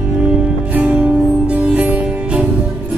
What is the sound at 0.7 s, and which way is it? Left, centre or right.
Music, right.